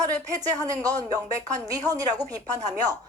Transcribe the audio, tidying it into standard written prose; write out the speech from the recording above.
폐지하는 건 명백한 위헌이라고 비판하며.